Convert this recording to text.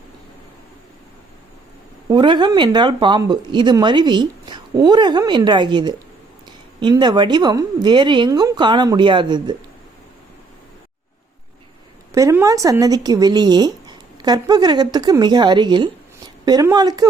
உரகம் என்றால் பாம்பு. இது மருவி ஊரகம் என்றாகியது. இந்த வடிவம் வேறு எங்கும் காண முடியாதது. பெருமாள் சன்னதிக்கு வெளியே கர்ப்பகிரகத்துக்கு மிக அருகில் பெருமாளுக்கு